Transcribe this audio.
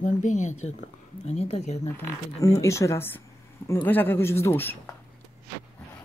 Głębienie tylko, a nie tak jak na tamtej. Jeszcze raz. Weź jak jakoś wzdłuż.